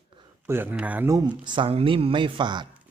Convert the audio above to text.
เปลือกหนานุ่ม ซังนิ่มไม่ฝาด